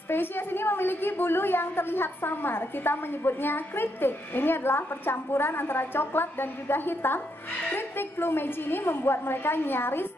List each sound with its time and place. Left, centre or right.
0.1 s a woman's voice: left